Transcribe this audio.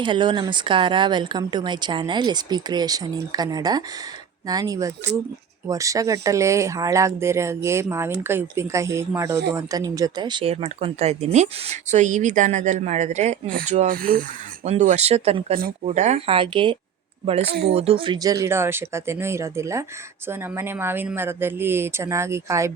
Hello, ನಮಸ್ಕಾರ. Welcome to my channel SP Creation in Kannada. ನಾನಿವತ್ತು ವರ್ಷಗಟ್ಟಲೆ ಹಾಳಾಗದಿರೋಗೆ ಮಾವಿನಕಾಯಿ ಉಪ್ಪಿನಕಾಯಿ ಹೇಗೆ ಮಾಡೋದು ಅಂತ ನಿಮ್ಮ ಜೊತೆ ಶೇರ್ ಮಾಡ್ಕೊತಾ ಇದ್ದೀನಿ. ಸೊ ಈ ವಿಧಾನದಲ್ಲಿ ಮಾಡಿದ್ರೆ ನಿಜವಾಗ್ಲೂ ಒಂದು ವರ್ಷ ತನಕನೂ ಕೂಡ ಹಾಗೆ ಬಳಸ್ಬೋದು, ಫ್ರಿಜ್ಜಲ್ಲಿ ಇಡೋ ಅವಶ್ಯಕತೆಯೂ ಇರೋದಿಲ್ಲ. ಸೊ ನಮ್ಮನೆ ಮಾವಿನ ಮರದಲ್ಲಿ ಚೆನ್ನಾಗಿ ಕಾಯಿ.